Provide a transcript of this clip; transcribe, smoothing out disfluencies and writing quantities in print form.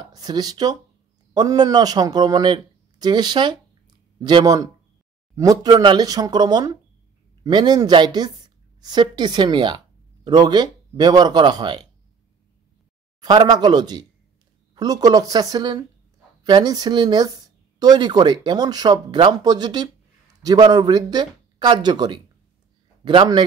সৃষ্ট অন্যান্য সংক্রমণের চিকিৎসায়, যেমন মূত্রনালীর সংক্রমণ, মেনিনজাইটিস, সেপ্টিসেমিয়া রোগে ব্যবহার করা হয়। Pharmacology. Flucloxacillin penicillinase তৈরি করে এমন সব গ্রাম পজিটিভ জীবাণুর বিরুদ্ধে কার্যকরী। গ্রাম।